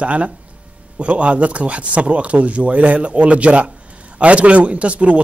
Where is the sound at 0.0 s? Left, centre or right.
Right.